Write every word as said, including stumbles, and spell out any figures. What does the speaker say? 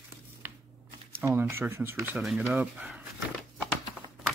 All the instructions for setting it up.